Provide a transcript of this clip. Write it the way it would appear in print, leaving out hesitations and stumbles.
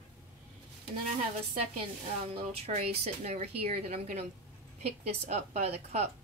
And then I have a second little tray sitting over here that I'm going to pick this up by the cup.